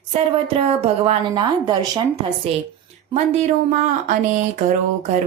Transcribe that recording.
સર્વત્ર ભગવાનના દર્શન થશે. મંદિરોમાં અને ઘરો ઘર.